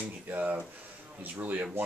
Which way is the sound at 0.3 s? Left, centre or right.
Right.